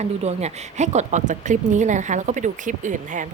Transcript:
ดูดวงเนี่ยให้กดออกจากคลิปนี้เลยนะคะ แล้วก็ไปดูคลิปอื่นแทน